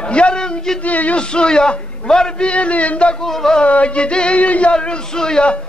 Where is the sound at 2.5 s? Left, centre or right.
Left.